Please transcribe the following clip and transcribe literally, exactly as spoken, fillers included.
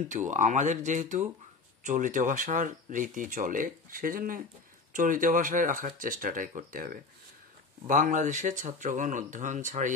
কিন্তু আমাদের যেহেতু চলিত ভাষার রীতি চলে, সেজন্য চলিত ভাষায় রাখার চেষ্টাটাই করতে হবে। বাংলাদেশের ছাত্রগণ অধ্যয়ন ছাড়িয়ে।